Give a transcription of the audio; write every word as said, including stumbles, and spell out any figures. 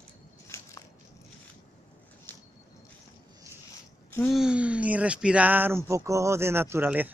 Mm, y respirar un poco de naturaleza.